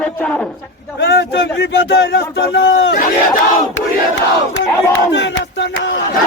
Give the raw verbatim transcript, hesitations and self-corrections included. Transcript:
জঙ্গিবাদের রাস্তা না, জঙ্গিবাদের রাস্তা না।